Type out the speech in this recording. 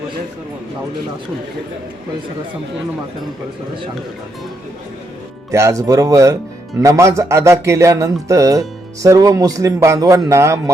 लावलेला असून परिसरात, संपूर्ण माथेरान परिसरात शांतता आहे. त्याचबरोबर नमाज अदा केल्यानंतर सर्व मुस्लिम बांधवांना.